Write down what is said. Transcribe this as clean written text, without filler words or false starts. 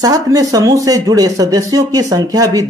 साथ में समूह से जुड़े सदस्यों की संख्या भी।